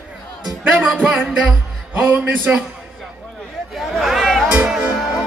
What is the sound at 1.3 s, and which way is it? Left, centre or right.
Speech, right.